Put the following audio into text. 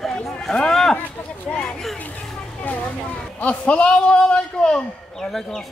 হ্যাঁ। আসসালামু আলাইকুম। ওয়ালাইকুম।